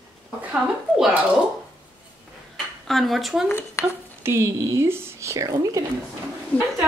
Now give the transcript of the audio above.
Comment below on which one of these. Here, let me get in this one.